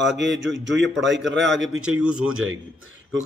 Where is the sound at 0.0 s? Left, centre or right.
Right.